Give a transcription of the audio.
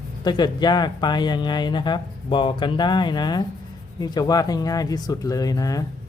ถ้าเกิดยากไปยังไงนะครับ บอกกันได้นะ นี่จะวาดให้ง่ายที่สุดเลยนะ